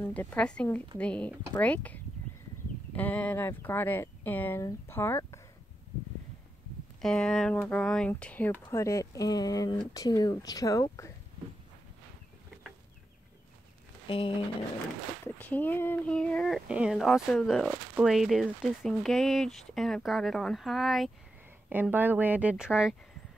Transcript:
Depressing the brake, and I've got it in park, and we're going to put it into choke and put the key in here, and also the blade is disengaged, and I've got it on high. And by the way, I did try